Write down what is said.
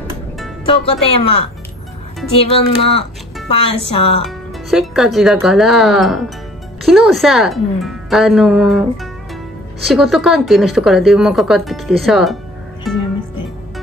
トークテーマ、自分の晩鐘。せっかちだから、昨日さ、仕事関係の人から電話かかってきてさ、はじめまして。